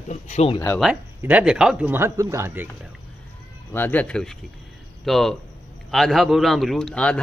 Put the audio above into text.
सूंघ रहा है भाई, इधर दिखाओ तुम, वहाँ तुम कहाँ देख रहे हो, आदत है उसकी। तो आधा बोरा अमरूद, आधा।